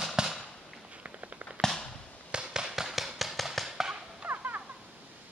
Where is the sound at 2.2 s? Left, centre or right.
Right.